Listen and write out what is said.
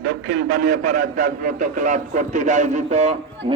দক্ষিণ বানিয়াপাড়া জাগ্রত ক্লাব কর্তৃক আয়োজিত।